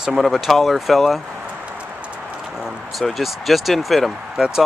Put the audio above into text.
Somewhat of a taller fella, so it just didn't fit him. That's all.